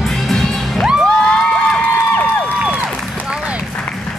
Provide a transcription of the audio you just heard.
Solid.